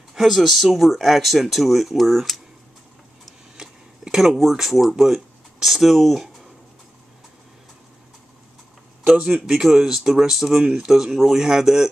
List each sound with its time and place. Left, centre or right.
0.1 s speech: centre
3.5 s speech: centre
9.0 s speech: right
9.5 s speech: centre